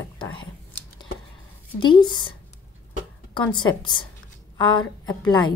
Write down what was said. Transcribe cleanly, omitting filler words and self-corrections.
सकता है। These concepts are applied.